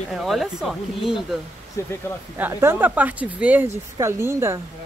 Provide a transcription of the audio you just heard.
É, olha só que linda. Você vê que ela fica legal. Tanta parte verde fica linda.